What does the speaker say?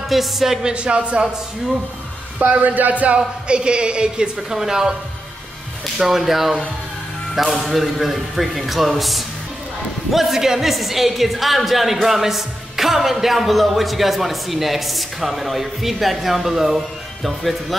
This segment shouts out to Byron Datau, aka A-Kids, for coming out and throwing down. That was really, really freaking close. Once again, this is A-Kids. I'm Johnny Gramas. Comment down below what you guys want to see next. Comment all your feedback down below. Don't forget to like.